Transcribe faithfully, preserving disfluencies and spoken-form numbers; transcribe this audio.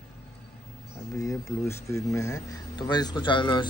अभी ये blue screen में है, तो मैं इसको चालू।